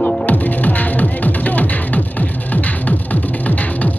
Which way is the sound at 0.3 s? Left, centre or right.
Left.